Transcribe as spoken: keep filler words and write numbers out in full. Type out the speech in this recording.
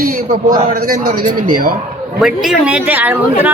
இப்போ போற இடத்துக்கு எந்த ஒரு இதுவும் இல்லையோ? வெட்டி நேற்று முந்தின.